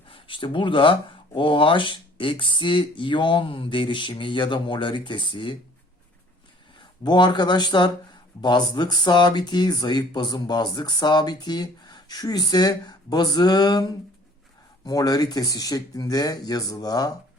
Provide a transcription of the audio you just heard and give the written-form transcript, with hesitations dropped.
İşte burada OH eksi iyon derişimi ya da molaritesi. Bu arkadaşlar bazlık sabiti, zayıf bazın bazlık sabiti. Şu ise bazın molaritesi şeklinde yazılabilir.